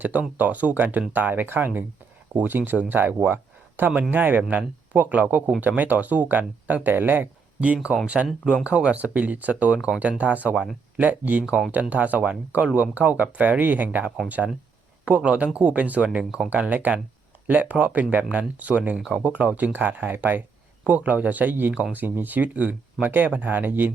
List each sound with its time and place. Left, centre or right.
0.0 s speech: right